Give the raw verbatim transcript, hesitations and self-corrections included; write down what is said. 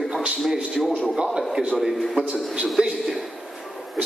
Kaks meest, Joosua Kaalep, kes olid, mõtlesid pisut teisiti.